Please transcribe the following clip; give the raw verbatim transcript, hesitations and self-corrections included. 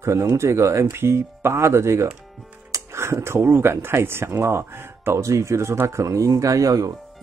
可能这个 M P 八的这个投入感太强了，导致于觉得说它可能应该要有。